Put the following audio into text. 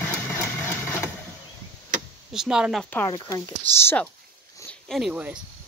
Just not enough power to crank it. So, anyways.